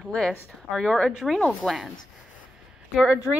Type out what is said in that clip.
List are your adrenal glands. Your adrenal